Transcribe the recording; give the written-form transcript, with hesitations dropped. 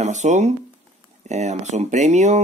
Amazon, Amazon Premium.